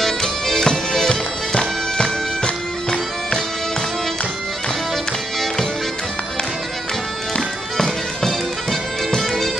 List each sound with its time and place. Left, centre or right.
0.0 s bagpipes: centre
7.7 s bagpipes: centre
9.1 s music: centre